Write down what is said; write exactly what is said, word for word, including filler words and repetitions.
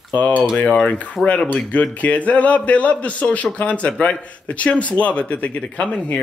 Oh, they are incredibly good kids. They love, they love the social concept, right? The chimps love it that they get to come in here.